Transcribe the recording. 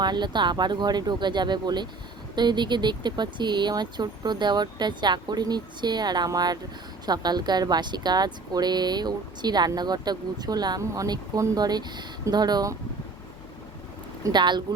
মারলে তো আবার ঘরে ঢুকে যাবে বলে। তো এদিকে দেখতে পাচ্ছি এই আমার ছোট্ট দেওয়ারটা চা করে নিচ্ছে, আর আমার সকালকার বাসি কাজ করে উঠছি, রান্নাঘরটা গুছোলাম। অনেকক্ষণ ধরে ধরো ডালগুলো।